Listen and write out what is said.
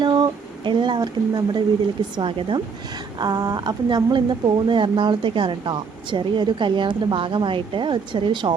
Hello, എല്ലാവർക്കും നമ്മുടെ വീട്ടിലേക്ക് സ്വാഗതം. അപ്പം നമ്മളിന്ന് പോകുന്നത് എറണാകുളത്തേക്കാണ് കേട്ടോ. ചെറിയൊരു കല്യാണത്തിന്റെ ഭാഗമായിട്ട് ഒരു ചെറിയൊരു.